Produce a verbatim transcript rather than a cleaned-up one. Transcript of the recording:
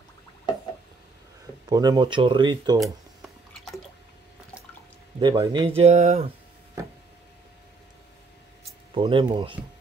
Ponemos chorrito de vainilla. Ponemos.